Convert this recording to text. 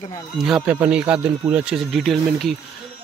यहाँ पे अपन एक आध दिन पूरे अच्छे से डिटेल में इनकी।